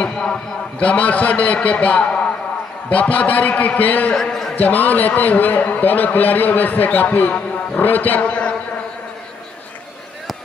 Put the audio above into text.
घमासान के वफादारी की खेल जमाव लेते हुए दोनों खिलाड़ियों में से काफी रोचक।